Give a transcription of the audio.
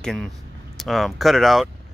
Can cut it out.